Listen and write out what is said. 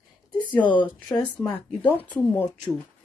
This your stress mark, e don too much o.